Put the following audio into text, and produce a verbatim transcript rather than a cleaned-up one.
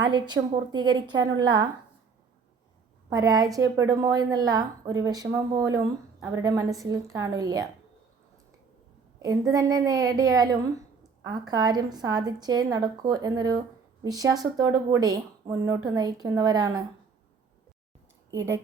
ആ ലക്ഷ്യം പൂർത്തീകരിക്കാനുള്ള പരാജയപ്പെടുമോ എന്നുള്ള ഒരു വിഷമം പോലും അവരുടെ മനസ്സിൽ കാണില്ല. എന്തു തന്നെ നേടിയാലും ആ കാര്യം സാധിച്ചേ നടക്കൂ എന്നൊരു വിശ്വാസത്തോടു കൂടി മുന്നോട്ട് നയിക്കുന്നവരാണ്. ഇടയ്ക്ക്.